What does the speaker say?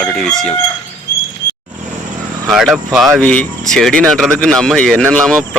விஷயம். அட பாவி, செடி நடுறதுக்கு நம்ம என்னெல்லாமோ.